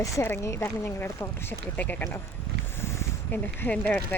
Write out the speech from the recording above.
Bus ഇറങ്ങി. ഇതാണ് ഞങ്ങളുടെ അടുത്ത് ഓട്ടോറിക്ഷ ഇട്ടേക്കെ കണ്ടോ, എന്റെ അടുത്ത്.